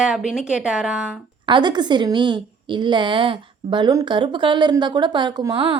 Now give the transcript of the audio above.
அப்படின்னு கேட்டாராம். அதுக்கு சிறுமி, இல்லை, பலூன் கருப்பு கலரில் இருந்தால் கூட பறக்குமா?